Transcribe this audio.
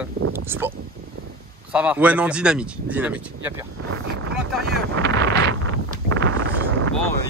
Sport. Ça va. Ouais, non, dynamique, dynamique. Il y a pire. Pour l'intérieur. Bon,